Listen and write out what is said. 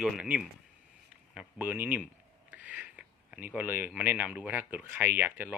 ยนต์นิ่ม นะครับเบอร์นี้นิ่ม อันนี้ก็เลยมาแนะนำดูว่าถ้าเกิดใครอยากจะลอง